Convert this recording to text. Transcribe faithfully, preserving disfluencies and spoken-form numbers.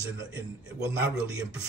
In, in well, not really in.